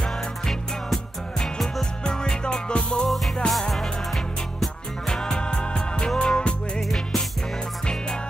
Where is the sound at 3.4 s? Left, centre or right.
Centre.